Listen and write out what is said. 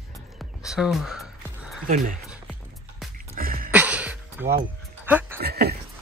So. Wow.